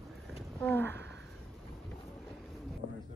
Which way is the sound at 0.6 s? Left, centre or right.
Centre.